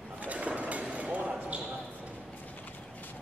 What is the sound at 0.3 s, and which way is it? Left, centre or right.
Basketball bounce, right.